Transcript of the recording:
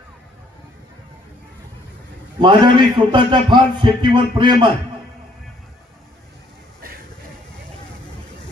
माझ्या मी स्वतःच्या फार शेतीवर प्रेम आहे.